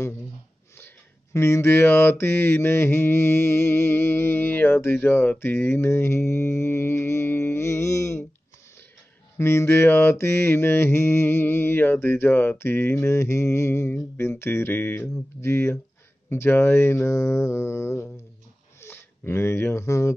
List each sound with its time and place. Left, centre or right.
0.7 s mantra: left
9.4 s mantra: left
15.4 s mantra: left
18.8 s speech: left